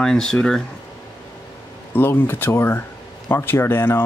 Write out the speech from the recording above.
Ryan Suter, Logan Couture, Mark Giordano.